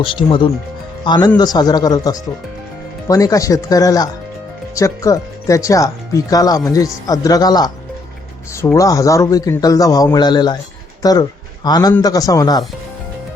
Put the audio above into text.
गोष्टीमधून आनंद साजरा करत असतो. पण एका शेतकऱ्याला चक्क त्याच्या पिकाला म्हणजेच अद्रकाला 16,000 रुपये क्विंटलचा भाव मिळालेला आहे, तर आनंद कसा होणार?